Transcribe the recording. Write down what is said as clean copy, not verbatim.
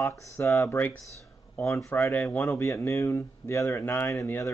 Box breaks on Friday. One will be at noon, the other at 9, and the other